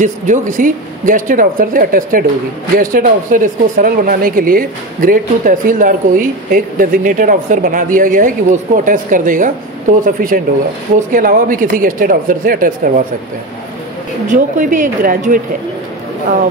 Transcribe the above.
जो किसी gazetted officer से अटेस्टेड होगी। गेस्टेड ऑफिसर इसको सरल बनाने के लिए ग्रेड 2 तहसीलदार को ही एक डेजिग्नेटेड ऑफिसर बना दिया गया है कि वो उसको अटेस्ट कर देगा तो वो सफिशिएंट होगा। वो उसके अलावा भी किसी गेस्टेड ऑफिसर से अटेस्ट करवा सकते हैं। जो कोई भी एक ग्रेजुएट है।